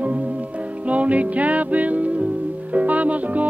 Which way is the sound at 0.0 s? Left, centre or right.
Right.